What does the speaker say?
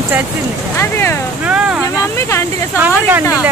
സംസാരിച്ചിരുന്നില്ല. അതെയോ? മമ്മി കണ്ടില്ല. മമ്മി കണ്ടില്ല.